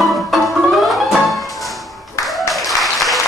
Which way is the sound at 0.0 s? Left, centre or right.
Centre.